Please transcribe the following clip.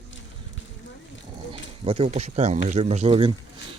Давайте його пошукаємо. Можливо, він.